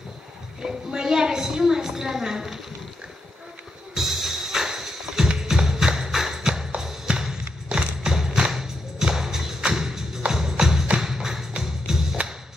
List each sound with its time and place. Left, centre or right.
0.6 s a child's voice: right
1.0 s a sound: centre
3.9 s music: centre
8.0 s thump: centre
8.4 s music: right